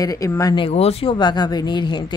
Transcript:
Más negocios, van a venir gente.